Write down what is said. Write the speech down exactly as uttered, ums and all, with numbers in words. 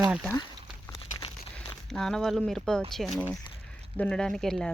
అన్నమాట. నాన్న వాళ్ళు మిరప చేను దున్నడానికి వెళ్ళారు.